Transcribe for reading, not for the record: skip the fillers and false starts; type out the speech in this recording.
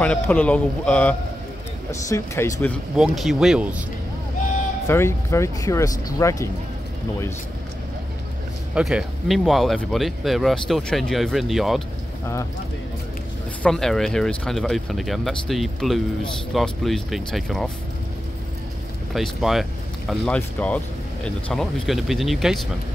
Trying to pull along a suitcase with wonky wheels. Very, very curious dragging noise. Okay, meanwhile, everybody, they're still changing over in the yard. The front area here is kind of open again. That's the blues, last blues being taken off, replaced by a lifeguard in the tunnel who's going to be the new gatesman.